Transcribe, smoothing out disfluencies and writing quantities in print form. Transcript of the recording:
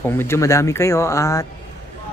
Kung medyo madami kayo at